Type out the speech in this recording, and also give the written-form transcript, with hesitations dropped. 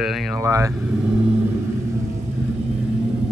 I ain't gonna lie.